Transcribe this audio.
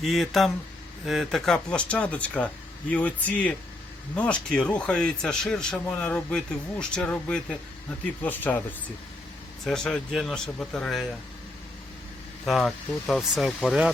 І там така площадочка, і оці ножки рухаються, ширше можна робити, вужче робити на тій площадочці. Це ще віддільно ще батарея. Так, тут все в порядку.